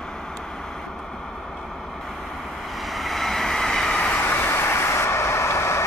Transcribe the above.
(no speech)